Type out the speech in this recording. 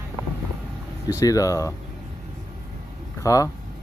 You see the car?